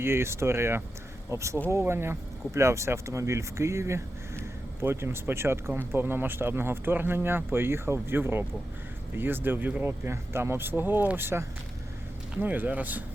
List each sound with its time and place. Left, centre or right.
0.0 s speech: right
9.8 s speech: right